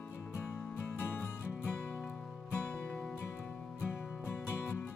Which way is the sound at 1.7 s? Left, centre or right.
Centre.